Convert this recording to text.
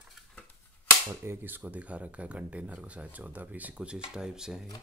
और एक इसको दिखा रखा है कंटेनर को, शायद 14 पीस कुछ इस टाइप से है।